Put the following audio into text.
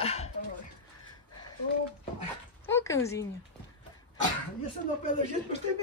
O cãozinho. E esse anda ao pé da gente, mas tem.